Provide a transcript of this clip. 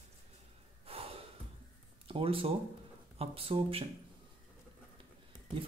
Also absorption. If